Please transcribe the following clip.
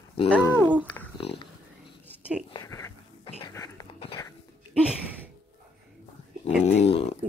Oh.